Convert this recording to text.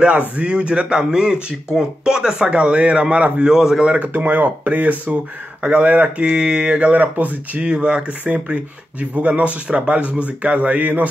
Brasil, diretamente com toda essa galera maravilhosa, galera que eu tenho o maior apreço, a galera positiva, que sempre divulga nossos trabalhos musicais aí, não.